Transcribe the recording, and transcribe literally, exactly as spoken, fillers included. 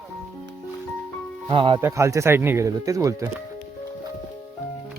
हां, त्या खालच्या साईडने गेलेलो, तेच बोलतोय.